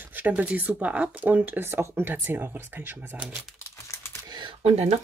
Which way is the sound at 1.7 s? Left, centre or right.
Right.